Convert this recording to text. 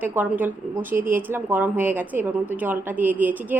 গরম জল বসিয়ে দিয়েছিলাম, গরম হয়ে গেছে। এবার কিন্তু জলটা দিয়ে দিয়েছি। যে।